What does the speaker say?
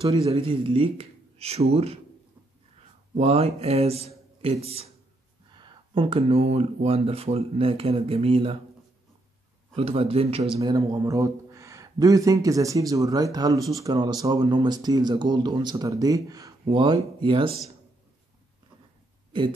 Story The Little Lake? Sure. Why? As it's ممكن نقول wonderful، إنها كانت جميلة. A lot of adventures، مليانة مغامرات. Do you think the thieves were right؟ هل اللصوص كانوا على صواب إن هم steal the gold on Saturday? Why? Yes. It.